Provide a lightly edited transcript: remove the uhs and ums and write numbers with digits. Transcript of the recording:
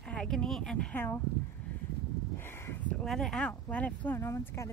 agony and hell. Let it out. Let it flow. No one's got to